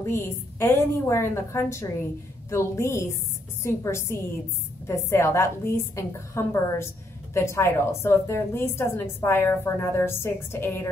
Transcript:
Lease anywhere in the country, the lease supersedes the sale. That lease encumbers the title. So if their lease doesn't expire for another 6 to 8 or